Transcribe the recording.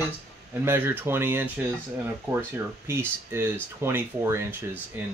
And measure 20 inches, and of course your piece is 24 inches in